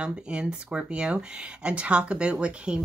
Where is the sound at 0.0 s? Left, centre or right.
Centre.